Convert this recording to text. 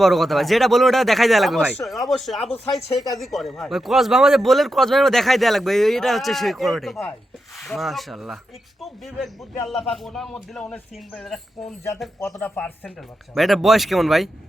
বড় কথা ভাই, যেটা বলবো ওটা দেখাই দেওয়া লাগবে ভাই। অবশ্যই অবশ্যই, আবু সাইদ সেই কাজই করে ভাই। ভাই ক্রস বামা যে বলেন, ক্রস বামা দেখাই দেওয়া লাগবে, এটা হচ্ছে সেই কোয়ালিটি। এই তো ভাই। মাশাআল্লাহ। একটু বিবেক বুদ্ধি আল্লাহ পাক ওনার মধ্যে দিলে ওনার চিনবে এটা কোন জাতের কতটা পার্সেন্টের বাচ্চা। ভাই এটা বয়স কেমন ভাই?